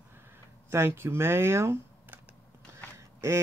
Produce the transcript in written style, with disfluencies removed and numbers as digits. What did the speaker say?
Thank you, ma'am.